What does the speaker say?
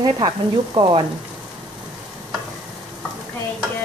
ให้ผักมันยุบก่อน Okay.